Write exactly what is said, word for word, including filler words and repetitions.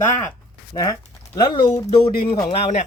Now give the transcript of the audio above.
รากนะฮะแล้วดูดูดินของเราเนี่ย